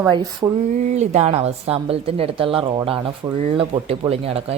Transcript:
വഴി ഫുൾ ഇതാണ് അവസ്ഥ. അമ്പലത്തിന്റെ അടുത്തുള്ള റോഡാണ്, ഫുള്ള് പൊട്ടിപ്പൊളിഞ്ഞ് കിടക്കുക.